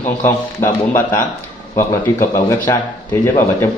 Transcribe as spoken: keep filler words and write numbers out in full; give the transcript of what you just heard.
Không không ba bốn ba tám hoặc là truy cập vào website thế giới bảo vật.